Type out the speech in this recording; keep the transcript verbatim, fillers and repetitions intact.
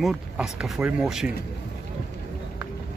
Аз қафои мошин.